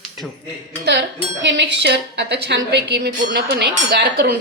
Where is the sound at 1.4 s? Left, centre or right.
Right.